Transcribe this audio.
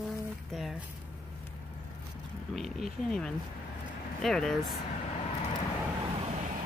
Right there. I mean, you can't even, there it is.